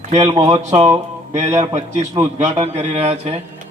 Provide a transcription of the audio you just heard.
ખેલ મહોત્સવ 2025નું ઉદ્ઘાટન કરી રહ્યા છે.